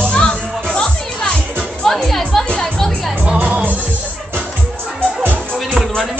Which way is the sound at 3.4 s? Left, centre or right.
Right.